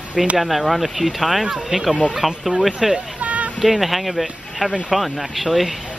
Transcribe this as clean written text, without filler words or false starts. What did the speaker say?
Been down that run a few times. I think I'm more comfortable with it. Getting the hang of it, having fun actually.